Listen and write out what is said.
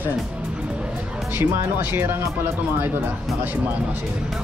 Ayan. Shimano Acera nga pala ito mga idol ha. Naka Shimano Acera.